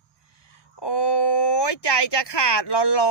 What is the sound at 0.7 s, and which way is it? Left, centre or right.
Speech, left.